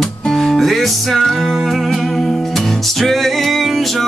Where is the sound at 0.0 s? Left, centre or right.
Centre.